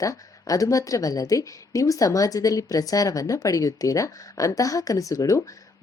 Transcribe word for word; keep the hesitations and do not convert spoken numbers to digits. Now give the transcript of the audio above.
ಅದು ಮಾತ್ರವಲ್ಲದೆ ನೀವು ಸಮಾಜದಲ್ಲಿ ಪ್ರಚಾರವನ್ನ ಪಡೆಯುತ್ತೀರಾ. ಅಂತಹ ಕನಸುಗಳು.